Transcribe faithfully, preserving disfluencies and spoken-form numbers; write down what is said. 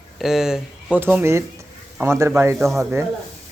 এ, প্রথম ঈদ আমাদের বাড়িতে হবে।